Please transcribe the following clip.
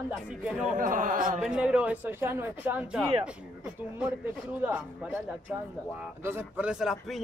Así que no, ven negro, eso ya no es tanta. Y tu muerte cruda para la tanda. Entonces perdés a las piñas.